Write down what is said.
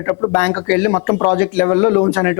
బ్యాంకుకి వెళ్ళి మొత్తం ప్రాజెక్ట్ లెవెల్లో లోన్స్ అనేవి.